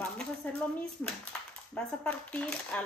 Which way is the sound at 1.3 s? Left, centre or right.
Centre.